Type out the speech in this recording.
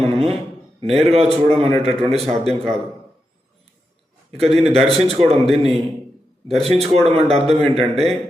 మనము నేరుగా చూడడం అనేటటువంటి సాధ్యం కాదు. ఇక దీన్ని దర్శించుకోవడం అంటే అర్థం ఏంటంటే,